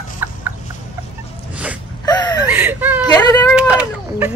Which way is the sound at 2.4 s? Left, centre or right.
Centre.